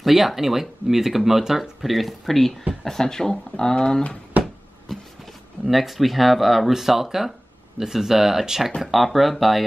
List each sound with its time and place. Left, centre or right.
0.0 s speech: centre; by 4.2 s left
4.9 s vehicle: centre
5.7 s speech: centre